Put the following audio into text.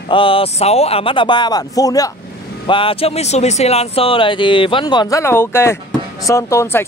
6 à Mazda 3 bản full đấy ạ. Và chiếc Mitsubishi Lancer này thì vẫn còn rất là ok, sơn tôn sạch.